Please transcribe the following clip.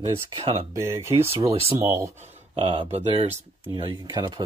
It's kind of big. He's really small, but there's, you know, you can kind of put